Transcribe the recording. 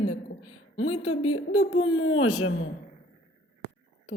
Ми тобі допоможемо.